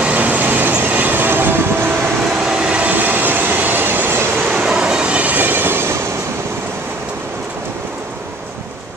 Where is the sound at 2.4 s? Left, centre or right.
Centre; by 4.3 s right.